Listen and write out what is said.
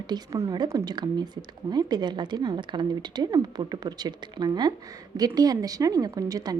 டீஸ்பூனோட கொஞ்சம் கம்மியாக சேர்த்துக்கோங்க. இப்போ இது எல்லாத்தையும் நல்லா கலந்து விட்டுட்டு நம்ம போட்டு பொரிச்சு எடுத்துக்கலாங்க. கெட்டியாக இருந்துச்சுன்னா நீங்கள் கொஞ்சம் தண்ணி.